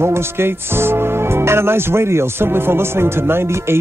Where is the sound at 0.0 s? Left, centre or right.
Right.